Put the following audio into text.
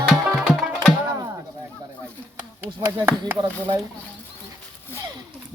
একবারে ভাই, পুষ মাসে আসি বিয়ে করার জন্য।